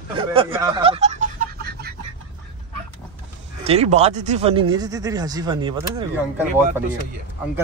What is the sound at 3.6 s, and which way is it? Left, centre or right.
Speech, centre.